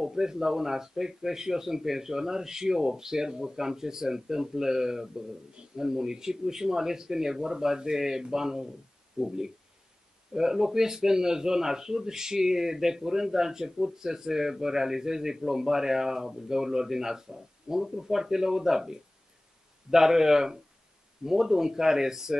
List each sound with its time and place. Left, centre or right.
0.0 s a man's voice: centre